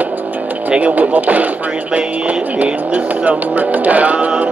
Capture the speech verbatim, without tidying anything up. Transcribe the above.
Hanging with my best friends, man, in the summertime.